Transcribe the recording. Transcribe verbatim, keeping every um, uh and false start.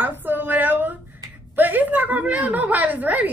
Or whatever. But it's not gonna play on nobody's radio.